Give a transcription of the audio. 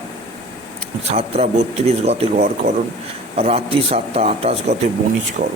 7:32 গতে গড়করণ, রাত্রি 7:28 গতে বণিজকরণ।